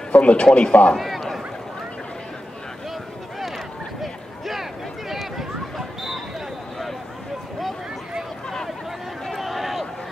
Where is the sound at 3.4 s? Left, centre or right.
Centre.